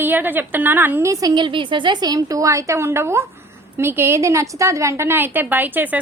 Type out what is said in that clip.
క్లియర్గా చెప్తున్నాను, అన్ని single pieces, same two అయితే ఉండవు. మీకు ఏది నచ్చితే అది వెంటనే అయితే బై చేసే.